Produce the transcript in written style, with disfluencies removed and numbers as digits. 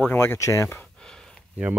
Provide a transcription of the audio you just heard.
Working like a champ. You know,